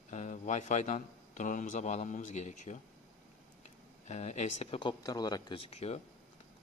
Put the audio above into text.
Wi-Fi'dan drone'umuza bağlanmamız gerekiyor. ESP Copter olarak gözüküyor.